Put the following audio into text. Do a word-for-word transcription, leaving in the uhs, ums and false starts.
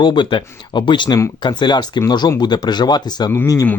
Робите, обичним канцелярським ножом буде приживатися, ну, мінімум.